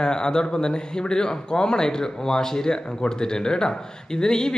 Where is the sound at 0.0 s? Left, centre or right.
Left.